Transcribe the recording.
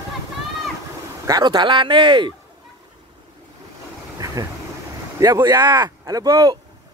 Karo dalane. Ya Bu ya. Halo Bu.